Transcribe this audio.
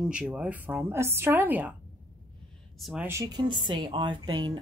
Duo from Australia. So as you can see, I've been